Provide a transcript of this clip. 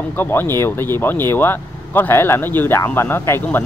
Không có bỏ nhiều, tại vì bỏ nhiều á có thể là nó dư đạm và nó cây của mình.